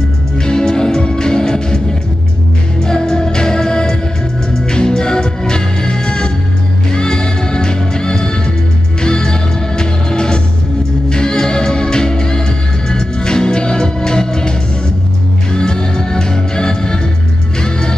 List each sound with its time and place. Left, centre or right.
0.5 s music: centre
2.8 s music: centre
15.5 s music: centre